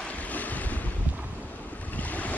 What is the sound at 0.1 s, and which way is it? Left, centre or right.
Waves, left.